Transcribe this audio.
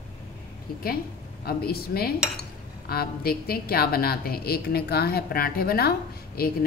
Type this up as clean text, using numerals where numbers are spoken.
ठीक है, अब इसमें आप देखते हैं क्या बनाते हैं। एक ने कहा है पराठे बनाओ, एक ने।